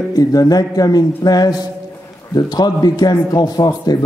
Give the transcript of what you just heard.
If the neck comes in place, the trot became comfortable.